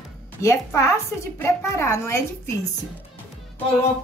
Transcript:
E é fácil de preparar, não é difícil. Coloco